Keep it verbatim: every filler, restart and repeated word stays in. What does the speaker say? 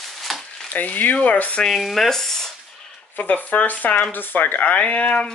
And you are seeing this for the first time, just like I am.